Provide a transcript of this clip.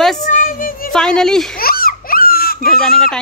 बस फाइनली घर जाने का टाइम।